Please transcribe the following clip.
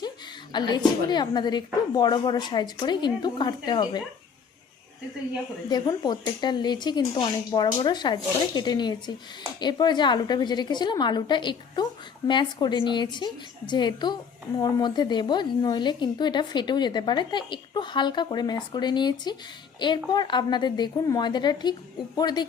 আর লেচিগুলি আপনাদের একটু বড় বড় সাইজ করে কিন্তু কাটতে হবে। দেখুন, প্রত্যেকটা লেচি কিন্তু অনেক বড় বড় সাইজ করে কেটে নিয়েছি। এরপর যে আলুটা ভেজে রেখেছিলাম, আলুটা একটু ম্যাশ করে নিয়েছি, যেহেতু ওর মধ্যে দেব, নইলে কিন্তু এটা ফেটেও যেতে পারে, তাই একটু হালকা করে ম্যাশ করে নিয়েছি। এরপর আপনাদের দেখুন ময়দাটা ঠিক উপর দিক।